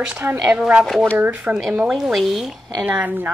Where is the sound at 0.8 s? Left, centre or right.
Centre.